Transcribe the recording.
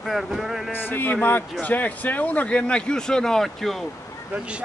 Perde, le Sì, ma c'è uno che ne ha chiuso un occhio.